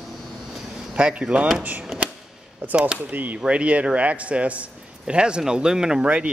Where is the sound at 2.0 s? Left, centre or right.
Right.